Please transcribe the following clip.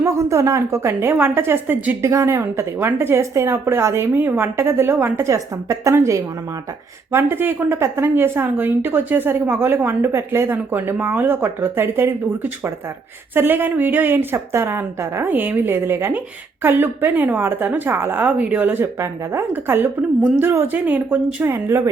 మొహంతోనా అనుకోకండి, వంట చేస్తే జిడ్డుగానే ఉంటుంది. వంట చేస్తేనప్పుడు అదేమి వంటగదిలో వంట చేస్తాం, పెత్తనం చేయమన్నమాట. వంట చేయకుండా పెత్తనం చేసాం అనుకో, ఇంటికి వచ్చేసరికి మగవాళ్ళకి వండు పెట్టలేదు అనుకోండి, మామూలుగా కొట్టరు, తడి తడి ఉరికించి కొడతారు. సర్లే కానీ వీడియో ఏంటి చెప్తారా అంటారా? ఏమీ లేదులే కానీ కల్లుప్పే నేను వాడతాను, చాలా వీడియోలో చెప్పాను కదా. ఇంకా కల్లుప్పుని ముందు రోజే నేను కొంచెం ఎండలో